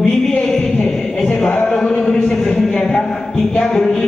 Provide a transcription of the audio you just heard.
VVIP थे। ऐसे 12 लोगों ने गुरु से प्रश्न किया था कि क्या गुरु जी।